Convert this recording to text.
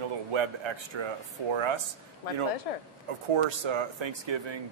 A little WebXtra for us. My pleasure. Of course, Thanksgiving,